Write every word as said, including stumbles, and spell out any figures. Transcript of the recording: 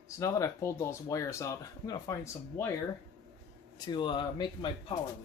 So now that I've pulled those wires out, I'm gonna find some wire to uh, make my power lead.